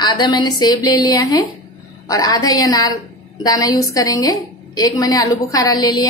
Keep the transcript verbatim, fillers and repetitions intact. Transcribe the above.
आधा मैंने सेब ले लिया है और आधा ये अनार दाना यूज करेंगे। एक मैंने आलू बुखारा ले लिया।